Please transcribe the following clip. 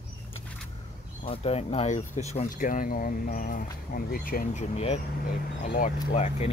I don't know if this one's going on which engine yet, but I like black.